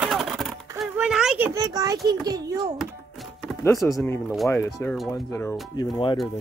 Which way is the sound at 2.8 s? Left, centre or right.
Centre.